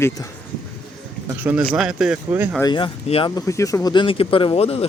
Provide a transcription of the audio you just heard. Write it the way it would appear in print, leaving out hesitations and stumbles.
Літо. Так що не знаєте, як ви, а я би хотів, щоб годинники переводили.